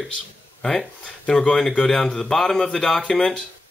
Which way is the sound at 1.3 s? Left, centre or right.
Centre.